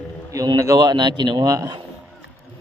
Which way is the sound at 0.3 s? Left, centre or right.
Right.